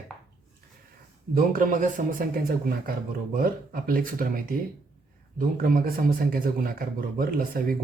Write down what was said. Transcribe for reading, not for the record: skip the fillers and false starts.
दोन क्रमागत समसंख्यांचा गुणाकार बरोबर, आपल्याला एक सूत्र माहिती आहे, दोन क्रमांक समसंख्यांचा गुणाकार बरोबर लसावी.